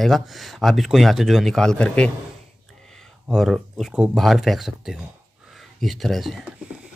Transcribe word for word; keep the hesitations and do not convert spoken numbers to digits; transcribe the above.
आप इसको यहाँ से जो है निकाल करके और उसको बाहर फेंक सकते हो इस तरह से।